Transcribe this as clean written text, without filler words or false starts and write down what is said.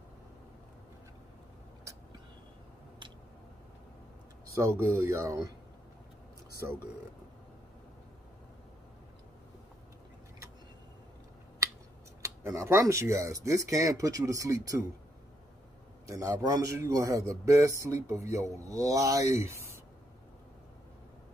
So good, y'all. So good. And I promise you guys, this can put you to sleep too. And I promise you, you're going to have the best sleep of your life.